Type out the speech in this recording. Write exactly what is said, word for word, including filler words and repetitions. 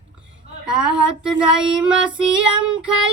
রাহাত নাই মাসিয়াম খালি।